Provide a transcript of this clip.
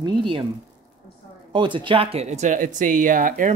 Medium. Oh, it's a jacket. It's a Air.